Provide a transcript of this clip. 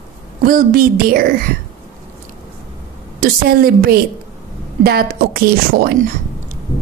will be there to celebrate that occasion.